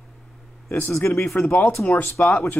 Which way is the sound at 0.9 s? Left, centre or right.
Left.